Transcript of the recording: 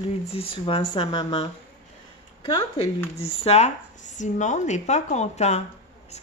Lui dit souvent sa maman. Quand elle lui dit ça, Simon n'est pas content.